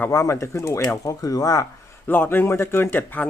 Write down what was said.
ว่ามันจะขึ้น OL ก็คือว่าหลอดหนึ่งมันจะเกิน 7,000